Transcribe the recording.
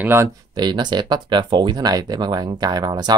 Lên thì nó sẽ tách ra phụ như thế này để mà các bạn cài vào là xong.